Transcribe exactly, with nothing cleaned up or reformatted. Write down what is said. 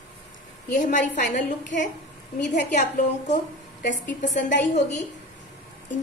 ये हमारी final look है। उम्मीद है कि आप लोगों को रेसिपी पसंद आई होगी।